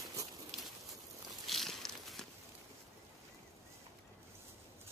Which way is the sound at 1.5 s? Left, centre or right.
Centre.